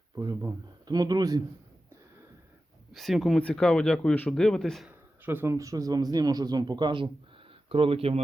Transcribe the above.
По-любому. Тому, друзі, всім, кому цікаво, дякую, що дивитесь. Щось вам зніму, щось вам покажу. Кролики в нас.